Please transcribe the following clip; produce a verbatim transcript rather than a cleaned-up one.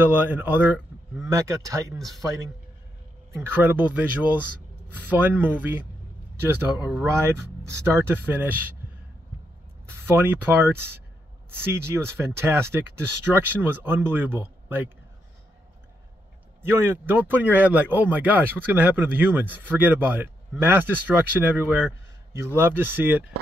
And other mecha titans fighting. Incredible visuals, fun movie, just a, a ride start to finish. Funny parts, C G was fantastic. Destruction was unbelievable. Like, you don't even, don't put in your head like, oh my gosh, what's gonna happen to the humans? Forget about it. Mass destruction everywhere. You love to see it.